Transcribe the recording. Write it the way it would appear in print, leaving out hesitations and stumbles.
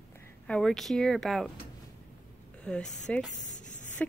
I work here about 6